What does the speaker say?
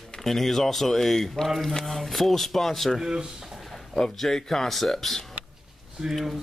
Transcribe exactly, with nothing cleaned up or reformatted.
And he's also a full sponsor of JConcepts.